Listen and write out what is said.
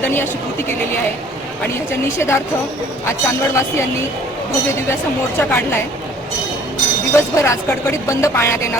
अशी कृती केलेली आहे आणि ह्याच्या निषेधार्थ आज चांदवडवासियांनी भव्य दिव्य असा मोर्चा काढला आहे. दिवसभर आज कडकडीत बंद पाळण्यात येणार.